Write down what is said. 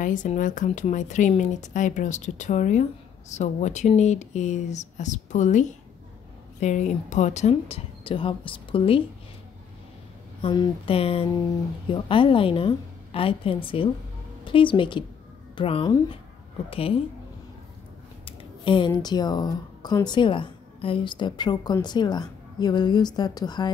Guys, and welcome to my 3 minutes eyebrows tutorial. So what you need is a spoolie, very important to have a spoolie, and then your eyeliner, eye pencil, please make it brown, okay, and your concealer. I use the Pro Concealer. You will use that to